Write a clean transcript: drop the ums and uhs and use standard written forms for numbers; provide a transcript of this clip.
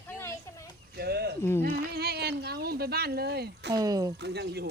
ข้างในใช่ไหม อืม ให้แอนเอาอุ้มไปบ้านเลย เออ มันยังอยู่